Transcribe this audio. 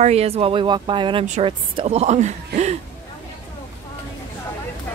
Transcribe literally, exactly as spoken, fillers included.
He is while we walk by, but I'm sure it's still long.